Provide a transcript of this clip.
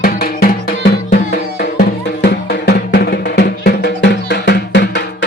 (no speech)